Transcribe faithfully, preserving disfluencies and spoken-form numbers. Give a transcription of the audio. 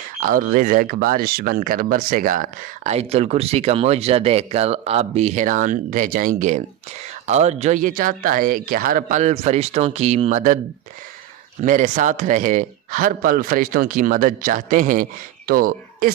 और रिज़्क़ बारिश बनकर बरसेगा। आयतुल कुर्सी का मोजज़ा देखकर आप भी हैरान रह जाएंगे। और जो ये चाहता है कि हर पल फरिश्तों की मदद मेरे साथ रहे, हर पल फरिश्तों की मदद चाहते हैं, तो इस।